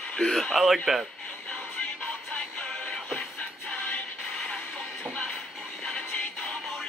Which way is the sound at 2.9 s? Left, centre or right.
Centre.